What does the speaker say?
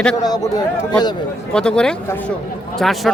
এটা কত করে? 400।